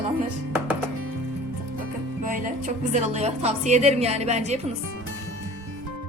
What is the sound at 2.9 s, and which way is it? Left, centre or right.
A woman's voice, centre.